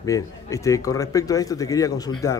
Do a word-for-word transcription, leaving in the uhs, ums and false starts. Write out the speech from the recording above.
Bien, este, con respecto a esto te quería consultar.